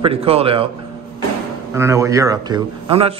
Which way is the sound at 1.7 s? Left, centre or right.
Centre.